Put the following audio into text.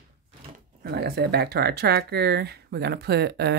And like I said, back to our tracker. We're going to put a